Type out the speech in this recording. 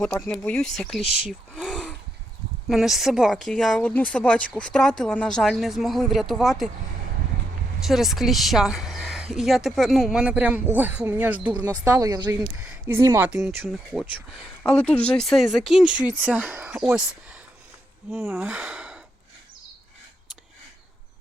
Так не боюся кліщів. У мене ж собаки. Я одну собачку втратила, на жаль, не змогли врятувати через кліща. І я тепер, ну, у мене прям, ой, фу, мені аж дурно стало, я вже і знімати нічого не хочу. Але тут вже все і закінчується. Ось.